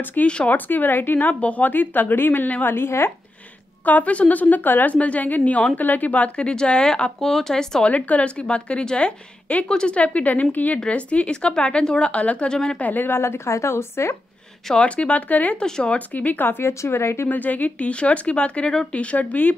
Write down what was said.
की शॉर्ट्स की वैरायटी ना बहुत ही तगड़ी मिलने वाली है। काफ़ी सुंदर सुंदर कलर्स मिल जाएंगे। नियॉन कलर की बात करी जाए आपको, चाहे सॉलिड कलर्स की बात करी जाए। एक कुछ इस टाइप की डेनिम की ये ड्रेस थी, इसका पैटर्न थोड़ा अलग था जो मैंने पहले वाला दिखाया था उससे। शॉर्ट्स की बात करें तो शॉर्ट्स की भी काफ़ी अच्छी वैरायटी मिल जाएगी। टी शर्ट्स की बात करें तो टी शर्ट भी